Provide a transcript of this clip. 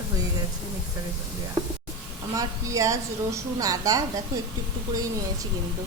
হয়ে গেছে মিক্সারে দেওয়া। আমার পেঁয়াজ, রসুন, আদা দেখো একটু একটু করেই নিয়েছি কিন্তু।